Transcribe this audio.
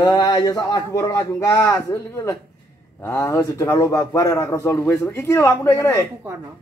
Ya sak lagu borong lagu kas. Ah, sudah kalau Akbar ora krasa luwes. Iki lho lampune ngene. Kono.